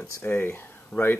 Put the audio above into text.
It's a right